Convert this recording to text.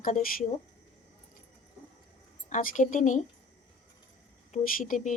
একাদশীও। আজকের দিনেই তুলসী দেবীর।